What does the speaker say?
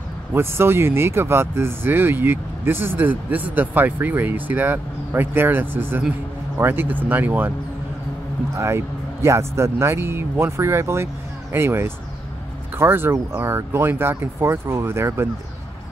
What's so unique about this zoo, this is the 5 freeway. You see that right there? That's the zoo, or I think that's the 91. Yeah, it's the 91 freeway, I believe. Anyways, cars are going back and forth over there, but